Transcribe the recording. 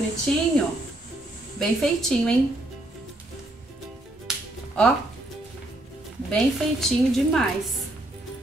Bonitinho. Bem feitinho, hein? Ó, bem feitinho demais.